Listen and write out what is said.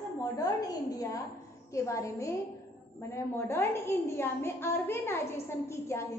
Modern India के बारे में, माने मॉडर्न इंडिया में अर्बनाइजेशन की क्या।